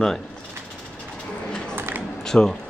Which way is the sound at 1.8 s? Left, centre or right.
Right.